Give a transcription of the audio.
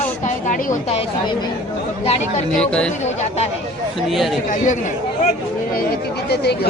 होता है, दाढ़ी होता है सुबह में दाढ़ी करके वो हे काय? हो जाता है। सुनियारी. तिथे एक.